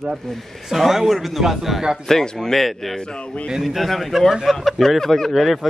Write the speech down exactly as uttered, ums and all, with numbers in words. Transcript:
So I would have been the one dying. Thing's mint, dude. So we, it does have a door. You ready for the ready for